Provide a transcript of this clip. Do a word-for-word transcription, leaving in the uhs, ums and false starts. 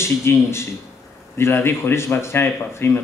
Συγκίνηση, δηλαδή χωρίς βαθιά επαφή με.